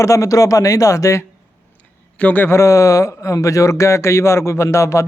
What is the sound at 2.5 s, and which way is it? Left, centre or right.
A man's voice, left.